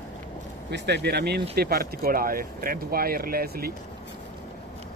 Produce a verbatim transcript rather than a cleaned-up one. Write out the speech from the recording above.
Questa è veramente particolare, Red Wire Leslie.